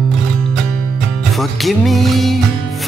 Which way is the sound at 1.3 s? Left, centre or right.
Centre.